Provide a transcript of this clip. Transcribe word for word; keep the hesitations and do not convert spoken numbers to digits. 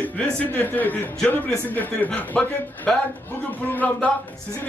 Resim defteri, canım resim defterim. Bakın ben bugün programda sizin